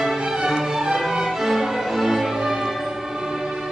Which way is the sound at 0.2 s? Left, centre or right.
Centre.